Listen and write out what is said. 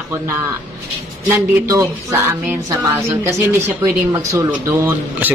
Ako na nandito sa amin sa Basod kasi hindi siya pwedeng magsulo doon. Kasi.